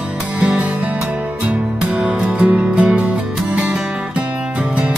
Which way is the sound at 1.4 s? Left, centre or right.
Right.